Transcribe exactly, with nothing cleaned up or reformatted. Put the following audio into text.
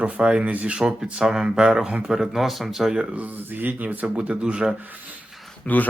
Трофей не зійшов під самим берегом перед носом. Це я згідні, це буде дуже дуже.